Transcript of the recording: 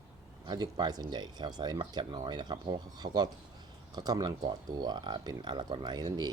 ถ้ายุคปลายส่วนใหญ่แคลไซต์มักจะน้อยนะครับ เพราะว่าเขากำลังก่อตัวเป็นอารากอนไนต์นั่นเอง